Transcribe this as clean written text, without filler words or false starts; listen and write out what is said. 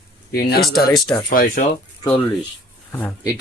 Star, star. 3640। হ্যাঁ।